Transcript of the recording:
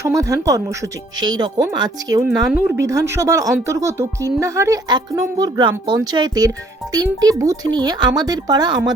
সমাধান কর্মসূচি। সেই রকম আজকেও নানুর বিধানসভার অন্তর্গত কীর্ণাহারে ১ নম্বর গ্রাম পঞ্চায়েতের ৩টি বুথ নিয়ে আমাদের পাড়া আমাদের।